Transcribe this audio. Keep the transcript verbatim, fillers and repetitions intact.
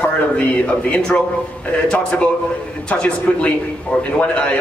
Part of the of the intro. It talks about, it touches quickly, or in one ayah.